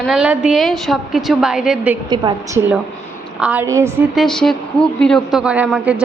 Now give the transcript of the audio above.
জানালা দিয়ে সব কিছু বাইরে দেখতে পাচ্ছিল। আর এসিতে সে খুব বিরক্ত করে আমাকে।